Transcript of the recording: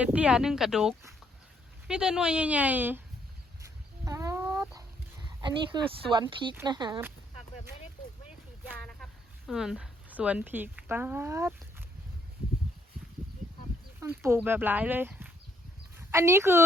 เตี้ยหนึ่งกระดก มีแต่หน่วยใหญ่ๆป๊าดอันนี้คือสวนพริกนะคะ ผักแบบไม่ได้ปลูกไม่ได้ฉีดยานะครับ สวนพริกป๊าดมันปลูกแบบหลายเลย อันนี้คือ